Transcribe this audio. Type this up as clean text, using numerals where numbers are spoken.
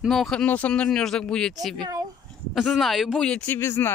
Носом нырнешь, так будет тебе. Знаю, будет тебе знать.